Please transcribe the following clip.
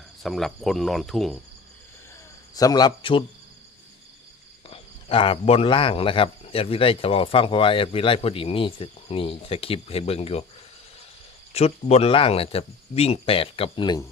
สำหรับคนนอนทุ่ง สำหรับชุด บนล่างนะครับแอดวิไลจะบอกฟังเพราะว่าแอดวิไลพอดีมีนี่สคริปต์ให้เบิ่งอยู่ ชุดบนล่างนะจะวิ่ง 8 กับ